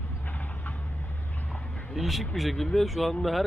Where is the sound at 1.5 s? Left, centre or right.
Left.